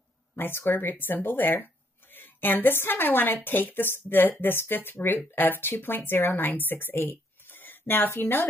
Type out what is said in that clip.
My square root symbol there. And this time I want to take this fifth root of 2.0968. Now, if you notice,